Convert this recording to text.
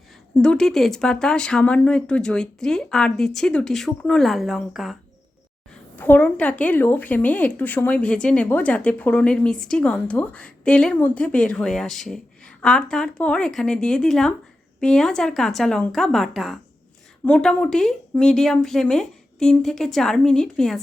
দুটি তেজপাতা, সামান্য একটু জৈত্রী আর দিচ্ছি দুটি শুকনো লাল লঙ্কা। ফোড়নটাকে লো ফ্লেমে একটু সময় ভেজে নেব যাতে ফোড়নের মিষ্টি গন্ধ তেলের মধ্যে বের হয়ে আসে। আর তারপর এখানে দিয়ে দিলাম পেঁয়াজ আর কাঁচা লঙ্কা বাটা। মোটামুটি মিডিয়াম ফ্লেমে 3 থেকে 4 মিনিট পেঁয়াজ।